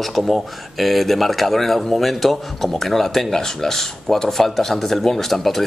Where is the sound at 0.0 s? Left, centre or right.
Centre.